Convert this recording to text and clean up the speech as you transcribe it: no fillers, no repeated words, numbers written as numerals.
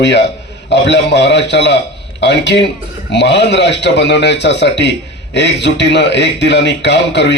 करूया. आपल्या महाराष्ट्राला आणखीन महान राष्ट्र बनवण्याच्यासाठी एकजुटीनं, एक दिलाने काम करूया.